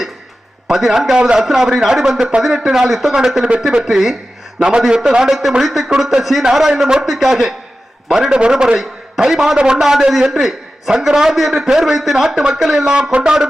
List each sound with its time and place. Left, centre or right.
0.7 s a man's voice: centre
9.6 s speech: centre
9.8 s a man's voice: centre
12.9 s speech: right